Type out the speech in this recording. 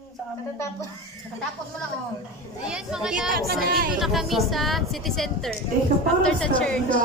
Tapos mo lang, oh. Ayan mga loves, nandito na kami sa city center. After sa church.